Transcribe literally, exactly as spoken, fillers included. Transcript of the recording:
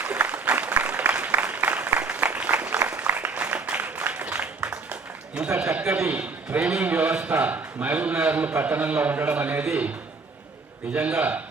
ఇంత చక్కటి ట్రైనింగ్ వ్యవస్థ మహబూబ్ నగర్ పట్టణంలో ఉండడం అనేది నిజంగా.